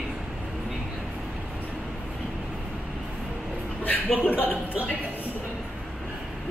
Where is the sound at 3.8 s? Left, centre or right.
Left.